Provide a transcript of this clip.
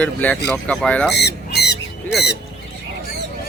Black লক্কা পায়রা, ঠিক আছে।